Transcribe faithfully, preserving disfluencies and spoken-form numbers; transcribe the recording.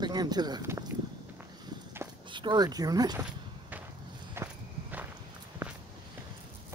Into the storage unit.